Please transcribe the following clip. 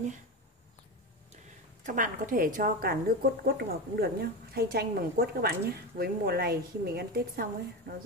Các bạn có thể cho cả nước cốt quất vào cũng được nhé, thay chanh bằng quất các bạn nhé. Với mùa này khi mình ăn Tết xong ấy, nó.